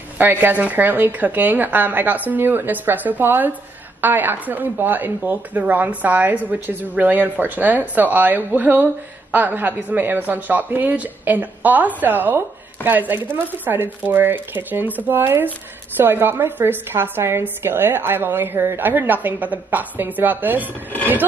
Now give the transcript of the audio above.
All right, guys, I'm currently cooking. I got some new Nespresso pods. I accidentally bought in bulk the wrong size, which is really unfortunate. So I will have these on my Amazon shop page. And also, guys, I get the most excited for kitchen supplies. So I got my first cast iron skillet. I heard nothing but the best things about this.